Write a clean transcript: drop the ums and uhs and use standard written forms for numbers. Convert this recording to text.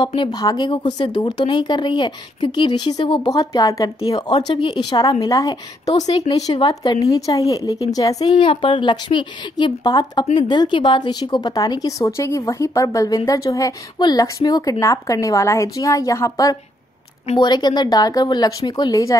अपने भाग्य को खुद से दूर तो नहीं कर रही है, क्योंकि ऋषि से वो बहुत प्यार करती है और जब ये इशारा मिला है तो उसे एक नई शुरुआत करनी ही चाहिए। लेकिन जैसे ही यहाँ पर लक्ष्मी ये बात अपने दिल की बात ऋषि को बताने की सोचेगी, वहीं पर बलविंदर जो है वो लक्ष्मी को किडनैप करने वाला है। जी हाँ, यहाँ पर बोरे के अंदर डालकर वो लक्ष्मी को ले जाए।